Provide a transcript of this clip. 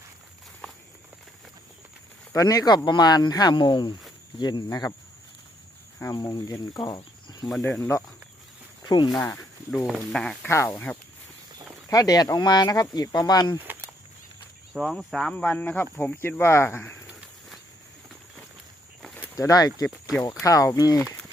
ตอนนี้ก็ประมาณ5 โมงเย็นนะครับ5 โมงเย็นก็มาเดินเลาะ ทุ่งนาดูนาข้าวนะครับ ถ้าแดดออกมานะครับ อีกประมาณ2-3 วันนะครับ ผมคิดว่า จะได้เก็บเกี่ยวข้าวมี